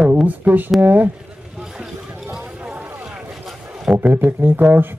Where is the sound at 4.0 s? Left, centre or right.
Right.